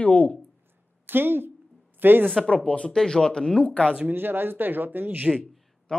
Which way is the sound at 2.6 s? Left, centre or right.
Left.